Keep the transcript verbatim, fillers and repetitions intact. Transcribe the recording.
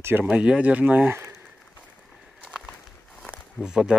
Термоядерная. Вода.